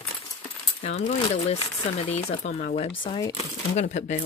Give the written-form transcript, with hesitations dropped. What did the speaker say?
Now I'm going to list some of these up on my website. I'm going to put